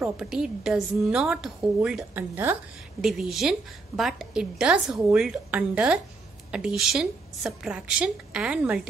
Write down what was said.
Property does not hold under division, but it does hold under addition, subtraction and multiplication.